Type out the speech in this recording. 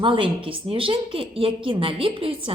Маленькі сніжинки, які наліплюються.